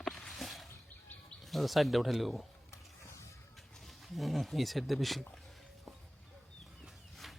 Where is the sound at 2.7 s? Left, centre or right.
Left.